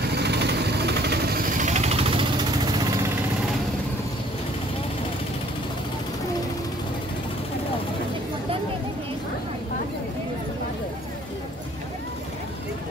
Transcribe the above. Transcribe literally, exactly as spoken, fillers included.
(no speech)